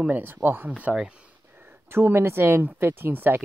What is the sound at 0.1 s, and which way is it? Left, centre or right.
Speech, right.